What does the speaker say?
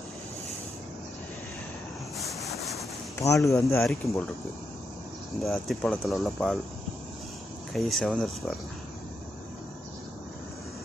பால் வந்து அரிக்கும் போல் இருக்குது. இந்த அத்திப்பழத்தில் உள்ள பால் கை செவந்துருச்சு பாருங்க.